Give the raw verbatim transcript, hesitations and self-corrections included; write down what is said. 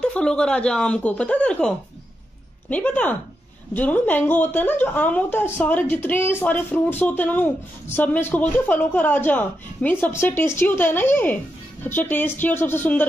फलों का राजा आम को पता तेरे को? नहीं पता? जो मैंगो होता है ना, जो आम होता है, सारे जितने सारे फ्रूट्स होते हैं ना, सब में इसको बोलते हैं फलों का राजा। मीन सबसे टेस्टी होता है ना ये, सबसे टेस्टी और सबसे सुंदर।